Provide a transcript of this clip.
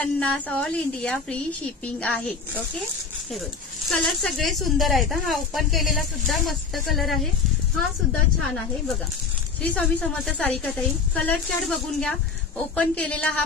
50, all India free shipping आहे. Okay, हे बघा, कलर सगळे सुंदर आहेत. हा ओपन केलेला सुद्धा मस्त कलर आहे, हा सुद्धा छान आहे. बघा, श्री स्वामी समर्थ सारिकाताई. कलर चार्ट बघून घ्या, ओपन केलेला हा.